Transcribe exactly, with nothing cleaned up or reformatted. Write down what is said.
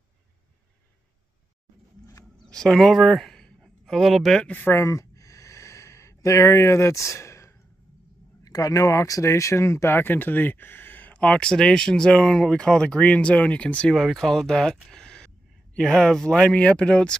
So I'm over a little bit from the area that's got no oxidation back into the oxidation zone, what we call the green zone. You can see why we call it that. You have limey epidotes.